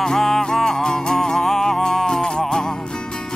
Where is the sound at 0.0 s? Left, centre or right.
Centre.